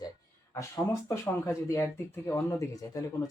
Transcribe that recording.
যায়। আর সমস্ত সংখ্যা যদি একদিক থেকে অন্য দিকে যায় তাহলে কোনো